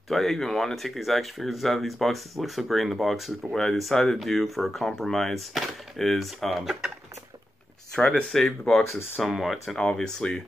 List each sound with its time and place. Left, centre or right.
0.1 s speech: centre
3.5 s speech: centre
8.0 s speech: left
8.3 s speech: centre
9.2 s speech: centre
9.8 s speech: centre